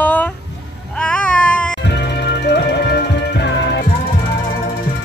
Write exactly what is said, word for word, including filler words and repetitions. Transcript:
Bye!